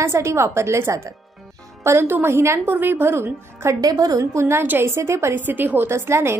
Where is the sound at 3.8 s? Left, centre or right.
Right.